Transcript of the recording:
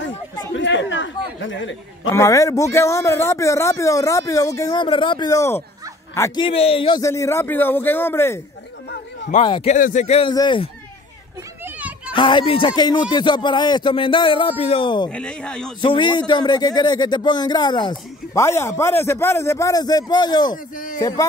Jesucristo. Dale, dale. Vamos a ver, busquen hombre, rápido, rápido, rápido, busquen hombre, rápido. Aquí ve, Jocelyn, rápido, busquen hombre. Vaya, quédense, quédense. Ay, bicha, qué inútil sos para esto, men. Dale rápido. Subite, hombre, ¿qué querés que te pongan gradas? Vaya, párese, párese, párese, pollo. Se